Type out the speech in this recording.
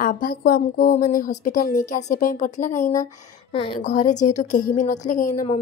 ଆଭାକୁ ଆମକୁ ମାନେ ହସ୍ପିଟାଲ ନେଇକି ଆସିବା ପାଇଁ ପଡ଼ିଥିଲା, କାହିଁକିନା ଘରେ ଯେହେତୁ କେହି ବି ନଥିଲେ, କାହିଁକିନା।